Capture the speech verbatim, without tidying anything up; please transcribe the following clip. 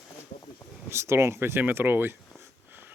Стронг п'ятиметровий.